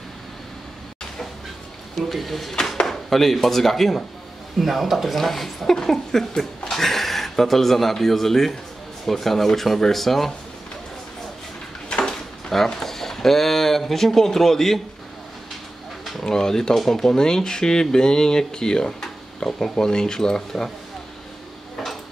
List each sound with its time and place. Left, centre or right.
2.0 s speech: centre
12.0 s drawer open or close: centre
12.6 s speech: centre
16.3 s speech: centre